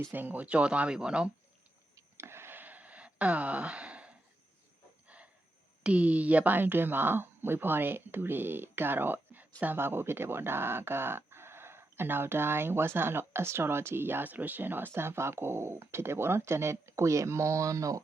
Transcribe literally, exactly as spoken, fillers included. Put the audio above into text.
Season ကိုကျော်သွားပြီပေါ့နော်အာဒီရက်ပိုင်းအတွင်းမှာမွေးဖွားတဲ့သူတွေကတော့ Sun Virgo ဖြစ်တယ်ပေါ့။ဒါကအနောက်တိုင်း Western Astrology အရဆိုလို့ရှိရင်တော့ Sun Virgo ဖြစ်တယ်ပေါ့နော်။ကျန်တဲ့ကိုယ့်ရဲ့ Moon တို့